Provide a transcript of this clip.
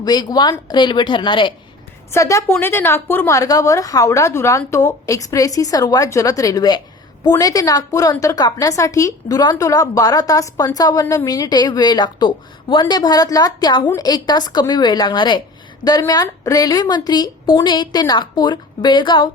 वेगवान रेल्वे ठरणार आहे. सध्या पुणे ते नागपूर मार्गावर हावडा दुरांतो एक्सप्रेस ही सर्वात जलद रेल्वे आहे. पुणे ते नागपूर अंतर कापण्यासाठी दुरांतोला 12 तास 55 मिनिटे वेळ लागतो. वंदे भारतला त्याहून एक तास कमी वेळ लागणार आहे. दरम्यान, रेल्वे मंत्री पुणे ते नागपूर, बेळगाव.